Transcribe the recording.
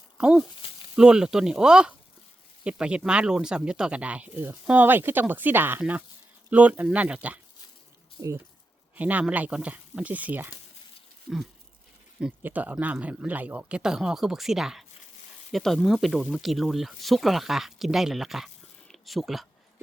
เอ้า หล่นแล้วตัวนี้ โอ้ เฮ็ดไปเฮ็ดมาหล่นซ้ำ ยายต้อยก็ได้ ห่อไว้คือจั่งบักสีดาหั่นนะ หล่นอันนั้นแล้วจ้ะ ให้น้ำมันไหลก่อนจ้ะ มันสิเสีย ยายต้อยเอาน้ำให้มันไหลออก ยายต้อยห่อคือบักสีดา ยายต้อยมือไปโดนเมื่อกี้หล่นแล้ว สุกแล้วล่ะค่ะ กินได้แล้วล่ะค่ะ สุกแล้ว